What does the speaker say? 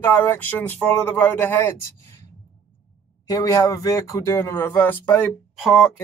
Directions, follow the road ahead. Here we have a vehicle doing a reverse bay park.